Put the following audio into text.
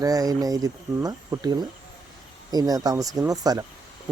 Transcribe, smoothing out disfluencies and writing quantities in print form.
പിന്നെ ഇരുത്തുന്ന കുട്ടികൾ പിന്നെ താമസിക്കുന്ന സ്ഥലം.